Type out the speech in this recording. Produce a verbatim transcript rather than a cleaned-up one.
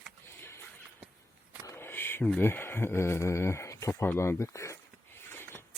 Şimdi e, toparlandık.